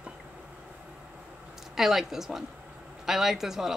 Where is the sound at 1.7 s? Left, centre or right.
Centre.